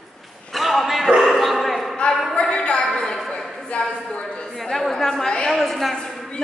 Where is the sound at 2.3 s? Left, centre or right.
Left.